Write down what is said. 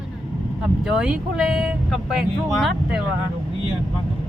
ทำใจเขาเลยกำแพงสูงนัดแต่ว่า โรงเรียนว่าง